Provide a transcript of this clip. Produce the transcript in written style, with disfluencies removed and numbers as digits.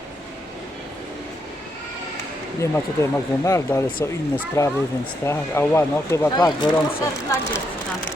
Nie ma tutaj McDonalda, ale są inne sprawy, więc tak. Ała, no chyba tak, gorąco. Burger dla dziecka.